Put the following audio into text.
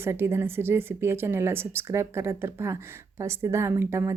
साठी धनश्री रेसिपी या चॅनलला सबस्क्राईब करा. तर पहा, 5 ते 10 मिनिटांमध्ये.